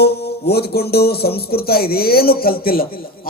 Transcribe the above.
ಓದ್ಕೊಂಡು ಸಂಸ್ಕೃತ ಇದೇನು ಕಲ್ತಿಲ್ಲ.